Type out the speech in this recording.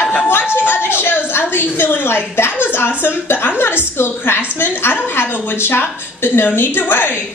After watching other shows, I leave feeling like that was awesome, but I'm not a skilled craftsman. I don't have a wood shop, but no need to worry.